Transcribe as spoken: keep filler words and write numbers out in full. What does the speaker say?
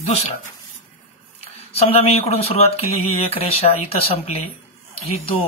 दुसरं, समजा मी इकडून सुरुवात केली, ही एक रेषा इथं संपली, ही दोन.